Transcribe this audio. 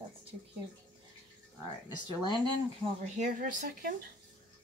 That's too cute. All right, Mr. Landon, come over here for a second.